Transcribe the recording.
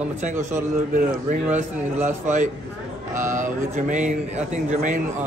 Lomachenko showed a little bit of ring rust in his last fight with Jamaine. I think Jamaine